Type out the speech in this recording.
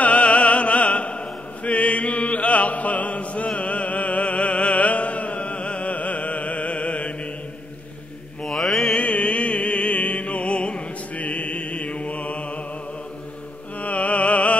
في الأحزان معين سوى.